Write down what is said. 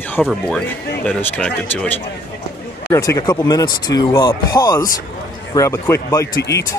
Hoverboard that is connected to it. We're going to take a couple minutes to pause, grab a quick bite to eat.